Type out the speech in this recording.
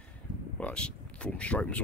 Well, that's from Strokeman's.